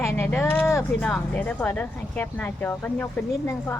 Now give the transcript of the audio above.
ให้หน่อยเด้อพี่น้อง เดี๋ยวเด้อพ่อเด้อ ให้แคปหน้าจอก็ยกขึ้นนิดนึงพ่อ